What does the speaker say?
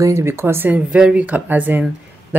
Going to be causing very, as in.